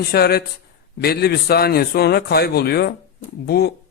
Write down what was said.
İşaret belli bir saniye sonra kayboluyor. Bu